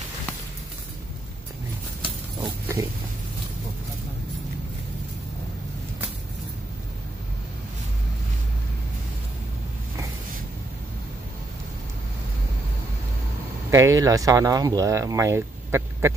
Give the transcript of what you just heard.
Ok. Cái lò xo nó bữa mày cắt.